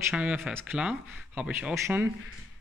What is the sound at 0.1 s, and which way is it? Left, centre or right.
Speech, centre.